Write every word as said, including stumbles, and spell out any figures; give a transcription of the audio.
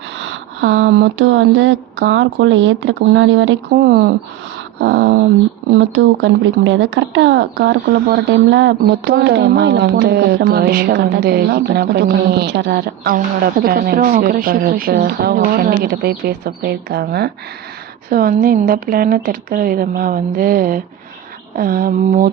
முத்து வந்து காருக்குள்ளே ஏற்றுறதுக்கு முன்னாடி வரைக்கும் முத்து கண்டுபிடிக்க முடியாது. கரெக்டாக காருக்குள்ளே போகிற டைமில் முத்தோட அம்மா வந்து இல்லை போனதுக்கப்புறமா கிரிஷை வந்து கிட்னாப் பண்ணி கண்டுபிடிச்சிட்றாரு. அவங்களோட பிளானை எக்ஸிக்யூட் அதுக்கப்புறம் கிரிஷ் கிரிஷ்ன்ட்டு பண்ணுறதுக்காக அவங்க ஃப்ரெண்டு கிட்ட போய் பேச போயிருக்காங்க. ஸோ வந்து இந்த பிளானை தடுக்கிற விதமாக வந்து.